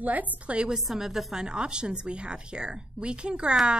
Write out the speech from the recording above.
Let's play with some of the fun options we have here. We can grab